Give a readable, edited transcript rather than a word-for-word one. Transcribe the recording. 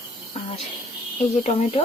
আর এই যে টমেটো।